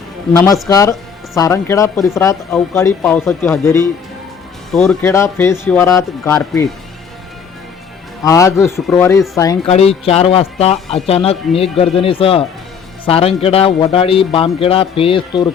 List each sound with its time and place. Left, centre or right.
0.3 s speech: centre
8.2 s speech: centre